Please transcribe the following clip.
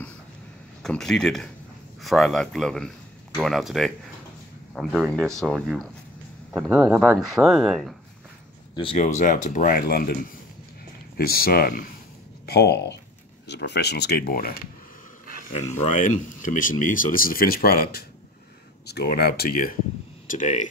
Completed Frylock Lovin' going out today. I'm doing this so you can hear what I'm saying. This goes out to Brian London. His son, Paul, is a professional skateboarder. And Brian commissioned me, so this is the finished product. It's going out to you today.